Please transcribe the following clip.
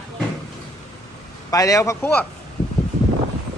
ไปแล้วพักพวก